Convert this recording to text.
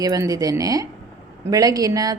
ಬಂದಿದ್ದೇನೆ. ಬೆಳಗಿನ.